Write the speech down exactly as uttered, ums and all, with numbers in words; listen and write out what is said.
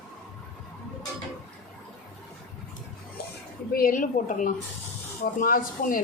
இப்போ எள்ளு போட்டுடலாம். ஒரு நாலு ஸ்பூன்.